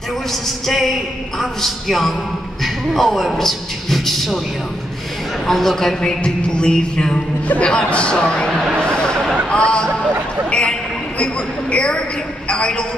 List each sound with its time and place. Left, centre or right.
0.3 s a man's voice: centre
5.5 s a man's voice: centre
5.9 s music: centre
7.4 s speech: left
7.7 s speech: centre
8.7 s a sound: centre
9.5 s speech: left
10.5 s a sound: centre
11.7 s music: centre
12.4 s speech: left